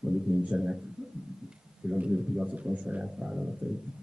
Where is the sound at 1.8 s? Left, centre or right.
Centre.